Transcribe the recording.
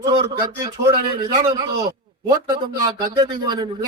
చోర్ గద్దె చోడ్ అనే నిదానంతో ఓట్ల దొంగ గద్దె దిగు అనే.